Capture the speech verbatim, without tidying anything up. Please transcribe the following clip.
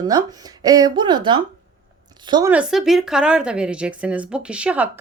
E, burada sonrası bir karar da vereceksiniz bu kişi hakkında.